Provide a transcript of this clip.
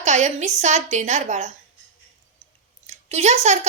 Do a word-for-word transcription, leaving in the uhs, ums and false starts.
कायम मी साथ देणार बाळा. तुझ्यासारखा.